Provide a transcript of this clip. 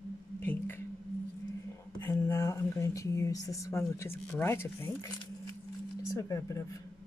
Pink. And now I'm going to use this one, which is a brighter pink. Just so I've got a bit of